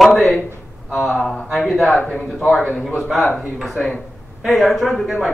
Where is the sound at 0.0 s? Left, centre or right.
Centre.